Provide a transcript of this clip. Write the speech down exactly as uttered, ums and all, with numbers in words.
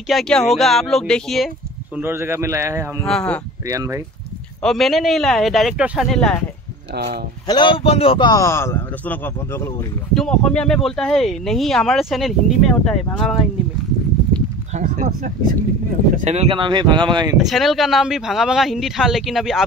क्या क्या होगा आप लोग देखिए। सुंदर जगह में लाया है हम लोग हाँ, हाँ। को रियान भाई। और मैंने नहीं लाया है, डायरेक्टर सर ने लाया है। हेलो বন্ধুসকল, আমি দোস্ত নকওঁ, বন্ধুসকল ক'ব লাগিব। तुम असमिया में बोलता है? नहीं, हमारा चैनल हिंदी में होता है, भांगा भांगा हिंदी में। चैनल का नाम है भांगा भांगा हिंदी। चैनल का नाम भी भांगा भांगा हिंदी था, लेकिन अभी।